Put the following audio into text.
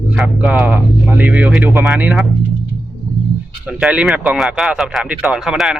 ครับก็มารีวิวให้ดูประมาณนี้นะครับ สนใจ remap กล่องหลักก็สอบถามติดต่อเข้ามาได้นะ